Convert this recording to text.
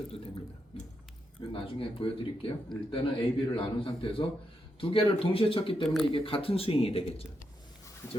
됩니다. 네. 이건 나중에 보여드릴게요. 일단은 A, B를 나눈 상태에서 두 개를 동시에 쳤기 때문에 이게 같은 스윙이 되겠죠. 그죠?